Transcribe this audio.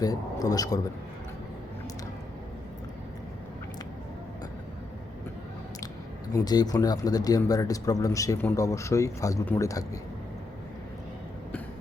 প্রবেশ করবেন এবং যেই ফোনে আপনাদের ডিএমবায়োটিস প্রবলেম সেই ফোনটা অবশ্যই ফাস্টবুট মোডে থাকবে।